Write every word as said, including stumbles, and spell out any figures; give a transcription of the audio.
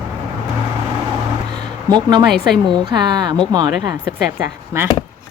หมกหน่อไม้ใส่หมูค่ะหมกหม้อด้วยค่ะแซ่บๆจ้ะมา